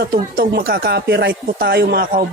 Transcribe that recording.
Tugtog, makaka-copyright po tayo, mga.